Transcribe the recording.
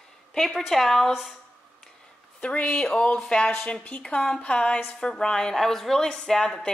Paper towels, 3 old-fashioned pecan pies for Ryan. I was really sad that they